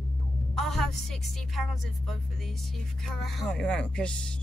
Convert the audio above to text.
I'll have £60 if both of these teeth come out. No, you won't, because